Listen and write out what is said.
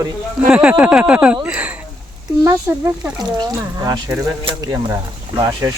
তুমি মাছের ব্যবসা করো? বাঁশের ব্যবসা করি আমরা, বাঁশের।